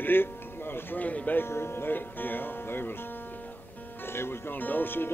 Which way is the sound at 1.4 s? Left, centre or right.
Left.